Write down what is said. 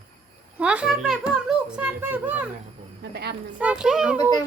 ฮะ ซาดไปพร้อมลูกซาดไปพร้อม มันไปอาบน้ำ โอเค เอาไปแต่ง